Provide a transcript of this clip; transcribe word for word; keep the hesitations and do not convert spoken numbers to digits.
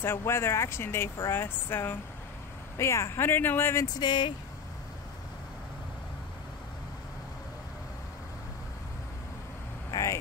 It's a weather action day for us. So, but yeah, hundred eleven today. All right.